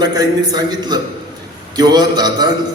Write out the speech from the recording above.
काहींनी सांगितलं की बाबा दादा.